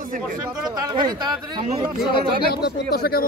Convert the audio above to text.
আপনার প্রত্যাশা কেমন?